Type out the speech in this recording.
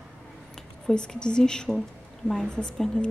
Foi isso que desinchou, mas as pernas.